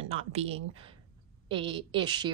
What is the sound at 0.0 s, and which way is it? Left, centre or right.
Speech, centre.